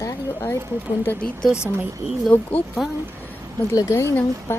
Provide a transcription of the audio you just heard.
Tayo ay pupunta dito sa may ilog upang maglagay ng